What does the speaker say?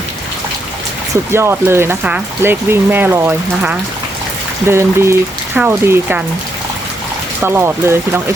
สุดยอดเลยนะคะ เลขวิ่งแม่ลอยนะคะ เดินดีเข้าดีกัน ตลอดเลยพี่น้อง